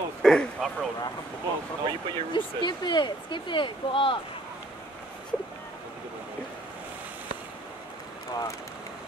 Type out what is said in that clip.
Off-road. Where you put your Just skip it. Skip it. Go up.